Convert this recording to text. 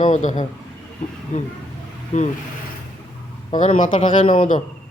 দাও, হ্যাঁ, হুম হুম, ওখানে মাথা ঠাকায় নামো দাও।